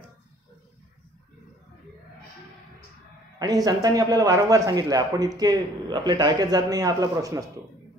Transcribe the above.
आणि हे संतांनी आपल्याला वारंवार सांगितलं, आपण इतके आपल्या टाळक्यात जात नाही हा आपला प्रश्न असतो.